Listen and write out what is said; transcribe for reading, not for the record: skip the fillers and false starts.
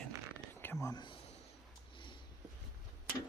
Come on.